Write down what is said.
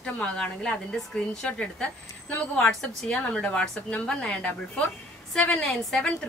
ഇഷ്ടമാകുകയാണെങ്കിൽ അതിന്റെ സ്ക്രീൻഷോട്ട് എടുത്ത് നമുക്ക് വാട്സപ്പ് ചെയ്യാം. നമ്മുടെ വാട്സപ്പ് നമ്പർ 944797.